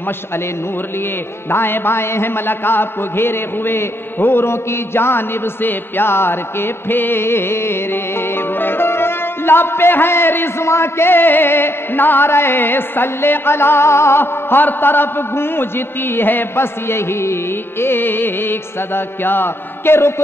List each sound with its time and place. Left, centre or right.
1.5 s music: left